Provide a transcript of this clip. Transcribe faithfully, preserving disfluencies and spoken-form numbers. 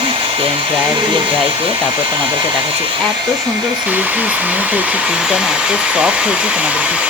Dryer দিয়ে dry করে তারপর তোমাদেরকে দেখাচ্ছি। এত সুন্দর সিল্কি স্মুথ হয়েছে চুলটা না, এত সফট হয়েছে তোমাদেরকে।